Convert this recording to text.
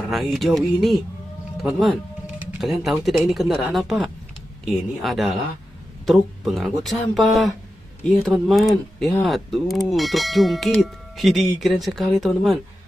Warna hijau ini. Teman-teman, kalian tahu tidak ini kendaraan apa? Ini adalah truk pengangkut sampah. Iya teman-teman, lihat tuh truk jungkit. Ini keren sekali teman-teman.